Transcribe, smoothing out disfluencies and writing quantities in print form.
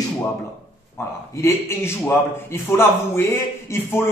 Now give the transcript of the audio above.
Injouable. Voilà, il est injouable. Il faut l'avouer, il faut le